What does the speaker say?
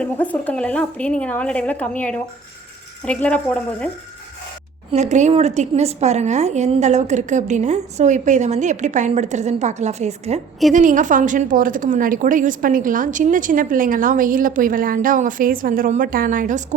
முக சுருக்கங்கள் எல்லாம் அப்படியே நீங்கள் நாளடைவில் கம்மியாயிடும் ரெகுலராக போடும்போது. இந்த க்ரீமோட திக்னஸ் பாருங்கள் எந்த அளவுக்கு இருக்குது அப்படின்னு. ஸோ இப்போ இதை வந்து எப்படி பயன்படுத்துறதுன்னு பார்க்கலாம் ஃபேஸ்க்கு. இது நீங்கள் ஃபங்க்ஷன் போகிறதுக்கு முன்னாடி கூட யூஸ் பண்ணிக்கலாம். சின்ன சின்ன பிள்ளைங்கள்லாம் வெயிலில் போய் விளையாண்டு அவங்க ஃபேஸ் வந்து ரொம்ப டேன் ஆகிடும்.